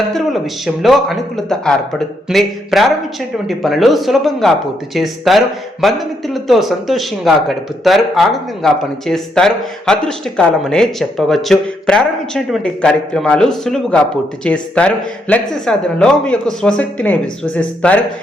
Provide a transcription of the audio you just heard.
శత్రువుల విషయంలో అనుకూలత ఏర్పడుతుంది. ప్రారంభించినటువంటి పనులు సులభంగా పూర్తి చేస్తారు. బంధుమిత్రులతో సంతోషంగా గడుపుతారు. ఆనందంగా పనిచేస్తారు. అదృష్టకాలమనే చెప్పవచ్చు. ప్రారంభించినటువంటి కార్యక్రమాలు సులువుగా పూర్తి చేస్తారు. లక్ష్య సాధనలో మీ యొక్క స్వశక్తిని విశ్వసిస్తారు.